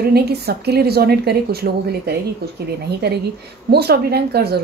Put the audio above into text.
नहीं कि सबके लिए रिजोनेट करे, कुछ लोगों के लिए करेगी, कुछ के लिए नहीं करेगी। Most of the time कर जरूर।